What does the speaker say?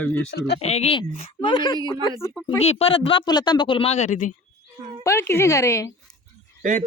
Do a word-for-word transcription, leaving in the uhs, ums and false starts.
वीस रुपये. ए घे घे परत बापूला तंबाखूला माघारी दे. पळ की झिंगारे. ए.